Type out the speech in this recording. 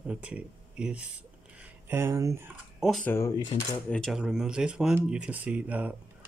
Okay, and also you can just remove this one. You can see the